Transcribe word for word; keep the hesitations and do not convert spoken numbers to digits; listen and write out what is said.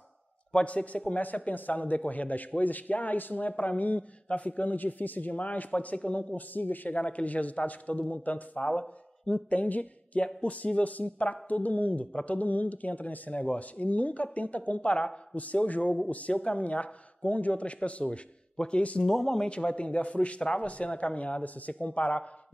Pode ser que você comece a pensar no decorrer das coisas que, ah, isso não é pra mim, tá ficando difícil demais, pode ser que eu não consiga chegar naqueles resultados que todo mundo tanto fala. Entende que é possível sim pra todo mundo, pra todo mundo que entra nesse negócio. E nunca tenta comparar o seu jogo, o seu caminhar com o de outras pessoas, porque isso normalmente vai tender a frustrar você na caminhada. Se você comparar